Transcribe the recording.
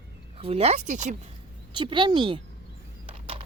Хвилясті чи прямі?